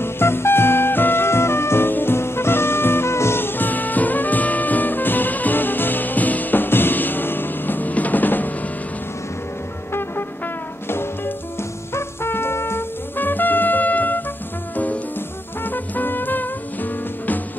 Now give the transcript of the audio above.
(no speech)